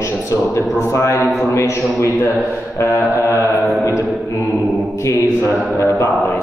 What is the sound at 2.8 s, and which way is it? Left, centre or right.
Mantra, left.